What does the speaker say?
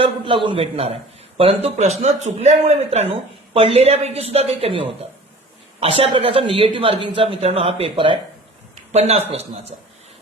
कुठला गुण भेटणार आहे? परंतु प्रश्न चुकल्यामुळे मित्रांनो, पडलेल्यापैकी सुद्धा काही कमी होतात. अशा प्रकारचा निगेटिव्ह मार्किंगचा मित्रांनो हा पेपर आहे 50 प्रश्नाचा.